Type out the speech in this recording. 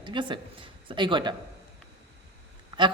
ঠিক আছে? এই কয়টা।